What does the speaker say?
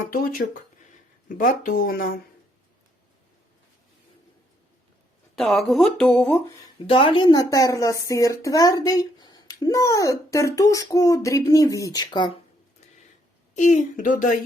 Шматочок батона. Так, готово. Далі натерла сир твердий на тертушку дрібні вічка. І додаю.